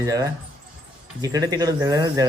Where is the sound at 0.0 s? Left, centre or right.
Centre.